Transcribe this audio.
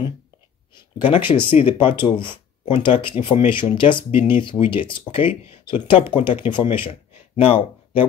You can actually see the part of contact information just beneath widgets. Okay, so tap contact information. Now they're